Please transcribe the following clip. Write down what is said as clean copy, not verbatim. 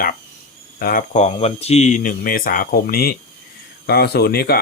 ดับ นะครับของวันที่ 1 เมษายนนี้ ก็สูตรนี้ก็